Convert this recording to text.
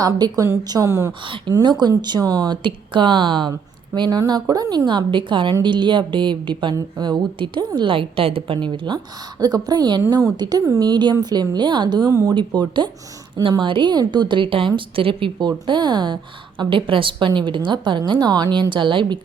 அப்படியே கொஞ்சம் இன்னும் கொஞ்சம் திக்காக வேணும்னா கூட நீங்கள் அப்படியே கரண்டிலேயே அப்படியே இப்படி ஊற்றிட்டு லைட்டாக இது பண்ணி விடலாம். அதுக்கப்புறம் எண்ணெய் ஊற்றிட்டு மீடியம் ஃப்ளேம்லேயே அதுவும் மூடி போட்டு இந்த மாதிரி 2-3 டைம்ஸ் திருப்பி போட்டு அப்படியே ப்ரெஸ் பண்ணி விடுங்க. பாருங்கள், இந்த ஆனியன்ஸ் எல்லாம் இப்படி.